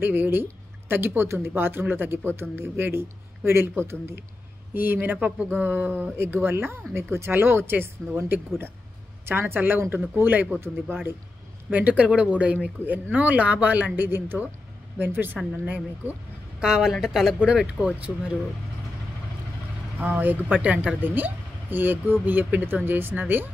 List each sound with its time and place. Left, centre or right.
0.0 s speech: right
11.7 s speech: right
16.5 s a woman's voice: centre
17.6 s speech: centre
20.0 s speech: right